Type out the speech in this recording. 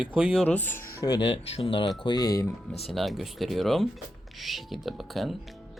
Koyuyoruz. Şöyle şunlara koyayım mesela, gösteriyorum. Şu şekilde bakın.